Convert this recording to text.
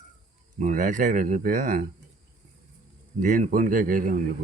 మన రాజశేఖర చెప్పా దీని ఫోన్ కేక్ అయితే ఉంది.